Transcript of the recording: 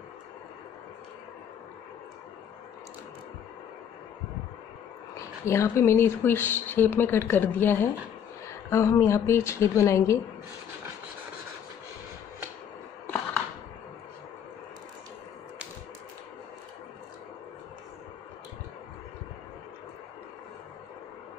यहाँ पे मैंने इसको इस शेप में कट कर दिया है। अब हम यहाँ पे छेद बनाएंगे।